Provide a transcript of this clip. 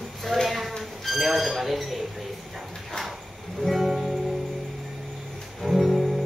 โซเลยนะ วันนี้เราจะมาเล่นเพลงทะเลสีดำนะครับ